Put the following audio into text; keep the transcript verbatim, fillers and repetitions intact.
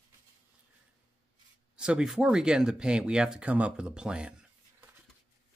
So before we get into paint, we have to come up with a plan.